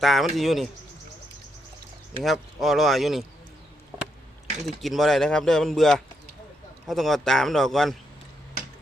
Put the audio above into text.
ตามันจะอยู่นี่ นี่ครับอ้อรออยู่นี่ มันจะกินบ่ได้นะครับเด้อมันเบื่อ เขาต้องเอาตามันออกก่อน